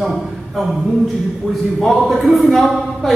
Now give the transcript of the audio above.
É um monte de coisa em volta que no final vai.